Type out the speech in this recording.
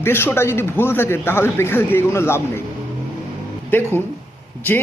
উদ্দেশ্যটা যদি ভুল থাকে তাহলে ব্রেকার দিয়ে কোনো লাভ নেই। দেখুন, যে